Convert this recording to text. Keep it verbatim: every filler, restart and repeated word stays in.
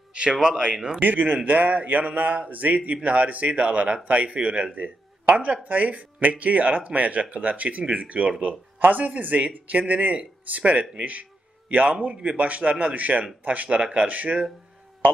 Şevval ayının bir gününde yanına Zeyd İbni Harise'yi de alarak Taif'e yöneldi. Ancak Taif Mekke'yi aratmayacak kadar çetin gözüküyordu. Hazreti Zeyd kendini siper etmiş, yağmur gibi başlarına düşen taşlara karşı